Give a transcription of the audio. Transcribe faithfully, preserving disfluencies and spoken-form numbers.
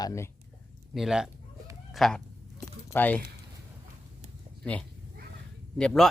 อันนี้ นี่แหละ ขาด ไป นี่ เรียบร้อย.